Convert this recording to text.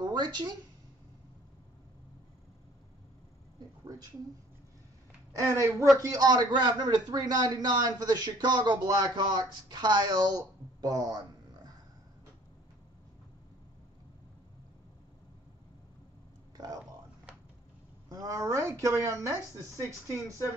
Ritchie. Nick Ritchie. And a rookie autograph, number to 399 for the Chicago Blackhawks, Kyle Baun. Kyle Baun. All right, coming up next is 16-17.